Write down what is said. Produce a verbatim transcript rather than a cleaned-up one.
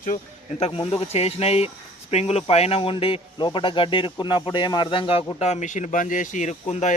ఇంతకు ముందుకు చేసినవి స్ప్రింగులు పైన ఉండి లోపల గడ్డి ఇరుక్కున్నప్పుడు ఏం అర్థం కాకుండా మిషన్ బంద్ చేసి ఇరుక్కుందా.